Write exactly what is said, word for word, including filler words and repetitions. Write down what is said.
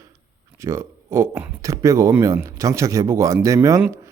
저, 어, 택배가 오면 장착해보고 안 되면.